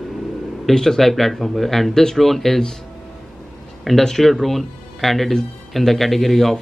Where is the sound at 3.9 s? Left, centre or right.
Centre.